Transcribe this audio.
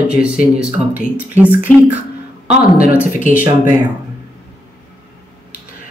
Juicy news update. Please click on the notification bell.